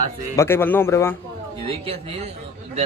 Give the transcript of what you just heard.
Sí. Va que iba el nombre, va. Yo dije que sí.